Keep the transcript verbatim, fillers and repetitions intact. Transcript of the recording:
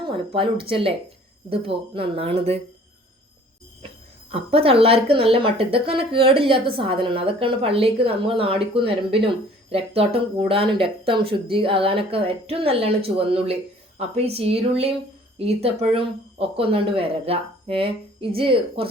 മുലപ്പാൽ കുടിച്ചല്ലേ ഇതിപ്പോൾ നന്നാണത്. അപ്പം തള്ളാർക്ക് നല്ല മട്ട. ഇതൊക്കെയാണ് കേടില്ലാത്ത സാധനമാണ്. അതൊക്കെയാണ് പള്ളിക്ക് നമ്മൾ നാടിക്കും നരമ്പിനും രക്തോട്ടം കൂടാനും രക്തം ശുദ്ധി ആകാനൊക്കെ ഏറ്റവും നല്ലതാണ് ചുവന്നുള്ളി. അപ്പോൾ ഈ ചീരുള്ളിയും ഈത്തപ്പഴവും ഒക്കെ ഒന്നാണ്ട് വിരക. ഏ ഇജ് കുറച്ച്.